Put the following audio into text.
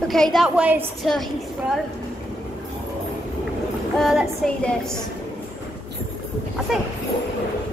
Okay, that way is to Heathrow. Let's see this. I think.